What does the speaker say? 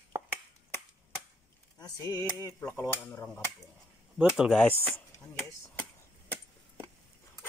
Nasib lah keluaran orang kampung. Betul, guys. Kan, guys.